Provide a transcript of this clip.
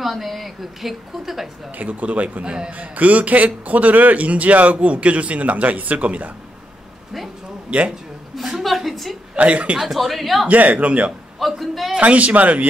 만의 그 개그 코드가 있어요. 개그 코드가 있군요. 네. 그 코드를 인지하고 웃겨줄 수 있는 남자가 있을 겁니다. 네? 예? 무슨 말이지? 아니, 아, 저를요? 예, 그럼요. 아, 근데 상희 씨만을 위해.